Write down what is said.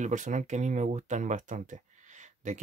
Lo personal que a mí me gustan bastante. De aquí.